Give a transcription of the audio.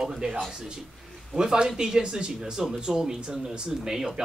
Open Data 的事情。我会发现第一件事情呢，是我们作物名称呢是没有标。